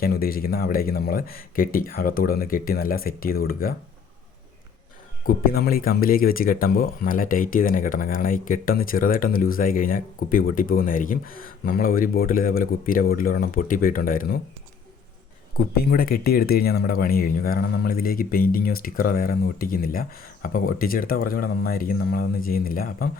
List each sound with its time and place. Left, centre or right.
0.0 s speech: left
5.2 s speech: left
15.5 s speech: left